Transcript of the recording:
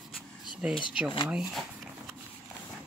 So there's Joy.